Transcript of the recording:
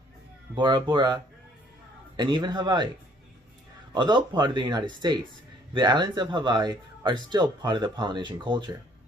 Bora Bora, and even Hawaii. Although part of the United States, the islands of Hawaii are still part of the Polynesian culture.